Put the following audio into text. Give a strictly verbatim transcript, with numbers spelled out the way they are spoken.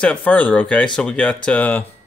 Step further, okay, so we got uh,